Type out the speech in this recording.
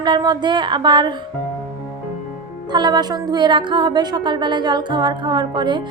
গামলার মধ্যে আবার থালা বাসন ধুয়ে রাখা হবে সকালবেলা জল খাওয়ার পরে।